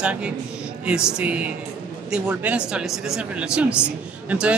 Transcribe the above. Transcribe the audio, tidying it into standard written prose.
De volver a establecer esas relaciones. Entonces,